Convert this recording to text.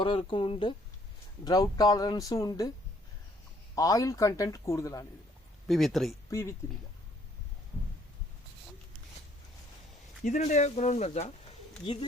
ബോറർക്കും ഉണ്ട്, ഡ്രൗട്ട് ടോളറൻസും ഉണ്ട്, oil content കൂടുതലാണ് ഇതിൽ. PV3. PV3. ഇതിന്റെ ഗുണമെന്ന് പറഞ്ഞാൽ ഇത്.